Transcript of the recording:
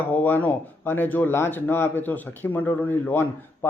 હોવાનો અને જો લાંચ ન આપે તો સખી મંડળોની લોન.